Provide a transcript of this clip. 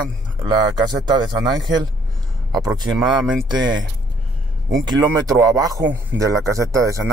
La caseta de San Ángel, aproximadamente un kilómetro abajo de la caseta de San